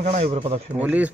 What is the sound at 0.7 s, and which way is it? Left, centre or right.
Speech, centre.